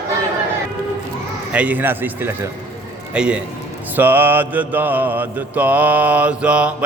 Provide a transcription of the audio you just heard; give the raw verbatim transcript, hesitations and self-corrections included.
এই যে এখানে আছে ইস্তিলাস, এই যে সদ দদ ত জ।